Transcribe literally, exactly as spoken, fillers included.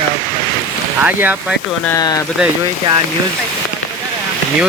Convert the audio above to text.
આજે આ પાટ્યું અને બધા જોઈ કે આ ન્યૂઝ ન્યૂઝ.